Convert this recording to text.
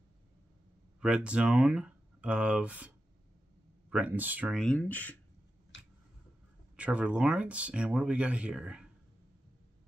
Red Zone of Brenton Strange. Trevor Lawrence, and what do we got here?